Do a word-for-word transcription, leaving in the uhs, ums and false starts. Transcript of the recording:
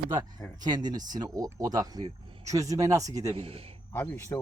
Evet. Kendisini o- odaklıyor. Çözüme nasıl gidebilirim? Abi işte.